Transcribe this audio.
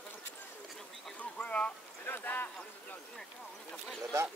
Azul juega. Pelota.